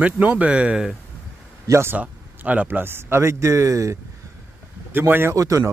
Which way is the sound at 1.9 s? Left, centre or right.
Right.